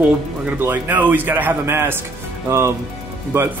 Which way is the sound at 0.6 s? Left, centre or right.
Right.